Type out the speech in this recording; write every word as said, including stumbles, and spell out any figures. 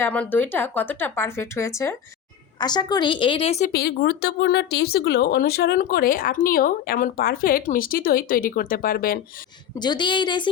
আমার দইটা কতটা পারফেক্ট হয়েছে। আশা করি এই রেসিপির গুরুত্বপূর্ণ টিপসগুলো অনুসরণ করে আপনিও এমন পারফেক্ট মিষ্টি দই তৈরি করতে পারবেন। যদি এই রেসিপি